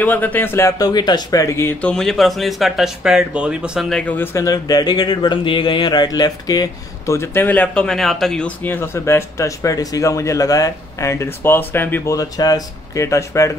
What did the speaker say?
बात करते हैं इस लैपटॉप की टच पैड की। तो मुझे पर्सनली इसका टच पैड बहुत ही पसंद है क्योंकि उसके अंदर डेडिकेटेड बटन दिए गए हैं राइट लेफ्ट के। तो जितने भी लैपटॉप मैंने आज तक यूज़ किए हैं सबसे best touch pad इसी का मुझे लगा है and response time भी बहुत अच्छा है इसके टच पैड।